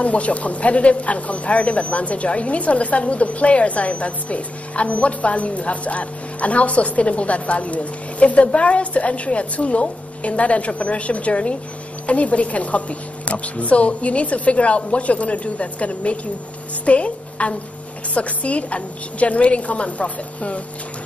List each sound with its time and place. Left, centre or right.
0.0 s a woman's voice: left